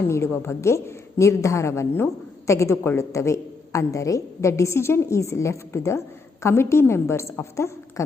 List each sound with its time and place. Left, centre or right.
0.0 s a woman's voice: centre